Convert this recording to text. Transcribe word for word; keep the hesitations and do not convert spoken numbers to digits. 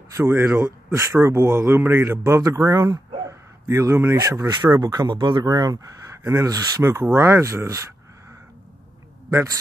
So it'll, the strobe will illuminate above the ground. The illumination for the strobe will come above the ground, and then as the smoke rises, that